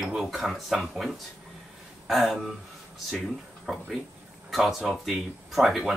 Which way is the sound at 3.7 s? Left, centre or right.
Centre.